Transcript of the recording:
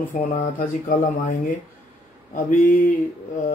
Phone आया था जी कल हम आएंगे। अभी।